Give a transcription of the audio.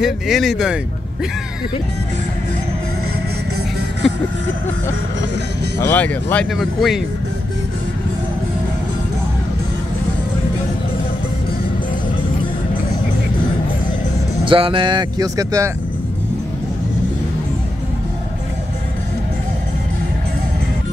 Hitting anything. I like it. Lightning McQueen. じゃあね、気をつけて。